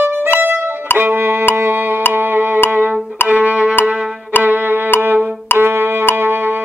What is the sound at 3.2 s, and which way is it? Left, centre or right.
Music, right.